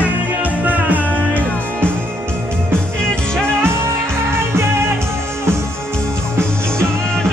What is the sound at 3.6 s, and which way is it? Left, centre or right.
Music, right.